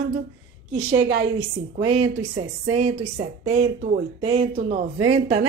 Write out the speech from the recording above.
Que chega aí os 50, os 60, os 70, 80, 90, né?